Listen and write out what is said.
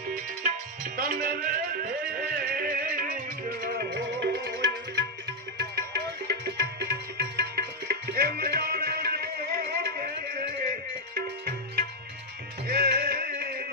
તને રે ધોયે ઉજળા હોય. એમ જાણે જો કે છે એ.